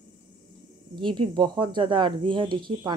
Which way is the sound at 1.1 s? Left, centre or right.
Centre.